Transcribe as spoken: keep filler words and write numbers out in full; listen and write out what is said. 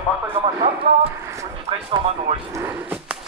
Macht euch nochmal startklar und sprecht nochmal durch.